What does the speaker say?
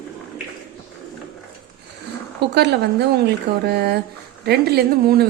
குக்கரில் வந்து உங்களுக்கு ஒரு 2லேருந்து 3.